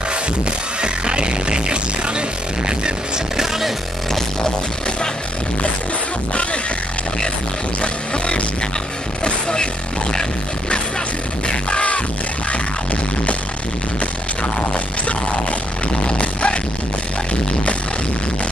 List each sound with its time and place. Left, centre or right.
0.1 s music: right
3.3 s music: centre
7.8 s music: left
11.4 s music: left
14.4 s music: left